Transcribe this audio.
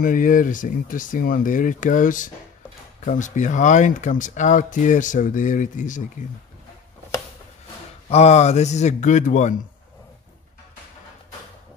Here is an interesting one. There it goes. Comes behind, comes out here. So there it is again. Ah, this is a good one.